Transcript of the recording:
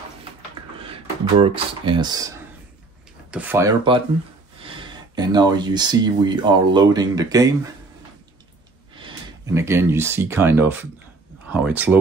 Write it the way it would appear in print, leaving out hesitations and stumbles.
Works as the fire button. And now you see we are loading the game. And again, you see kind of how it's loaded.